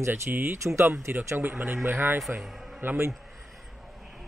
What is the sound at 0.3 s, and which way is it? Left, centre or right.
A man's voice, right.